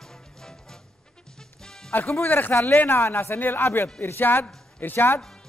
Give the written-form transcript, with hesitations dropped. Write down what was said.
الكمبيوتر اختار لنا ناس النيل الأبيض إرشاد. إرشاد.